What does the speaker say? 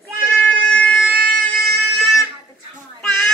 Safe or convenient. If you had the time, would you